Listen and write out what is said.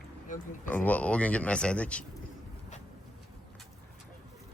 O gün gitmeseydik.